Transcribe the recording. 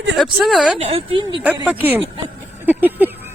Öpsene. Öpeyim bir Öp bakayım.